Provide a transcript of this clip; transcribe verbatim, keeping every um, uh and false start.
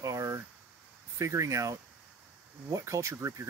Are figuring out what culture group you're